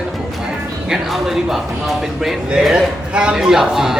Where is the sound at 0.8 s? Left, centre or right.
Centre.